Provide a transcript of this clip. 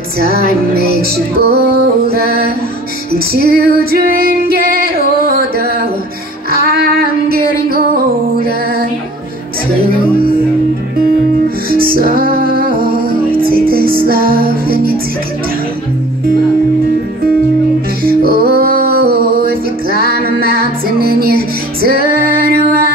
Time makes you bolder, and children get older. I'm getting older too. So take this love and you take it down. Oh, if you climb a mountain and you turn around.